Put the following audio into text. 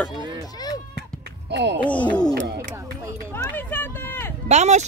Oh. Vamos.